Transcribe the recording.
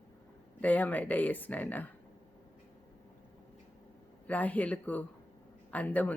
దయామయుడ యేసు నాయన, రాహేలుకు అందం.